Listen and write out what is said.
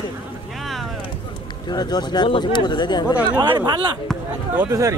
त्यो एउटा जर्सी लगाएर पछि को त त्यहाँ? अगाडि फाल्न। हो त्यसरी।